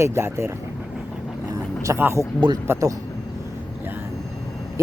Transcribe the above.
Gutter. Yan. Tsaka hook bolt pa to. Yan.